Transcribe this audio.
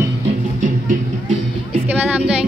इसके बाद हम जाएंगे।